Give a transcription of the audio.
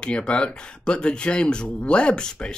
About, but the James Webb Space